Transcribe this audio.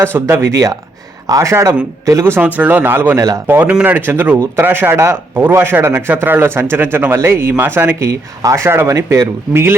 శుద్ధ విదియ. ఆషాఢం తెలుగు సంవత్సరంలో 4వ నెల. పౌర్ణమి నాడు చంద్రుడు ఉత్తరాషాఢ, పూర్వాషాఢ నక్షత్రాల్లో సంచరించడం వల్లే ఈ మాసానికి ఆషాఢం అని పేరు. మిగిలిన